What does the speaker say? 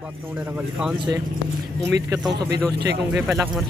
बात करूँ डेरा गाजी खान से। उम्मीद करता हूँ सभी दोस्त ठीक होंगे। पहला खबर।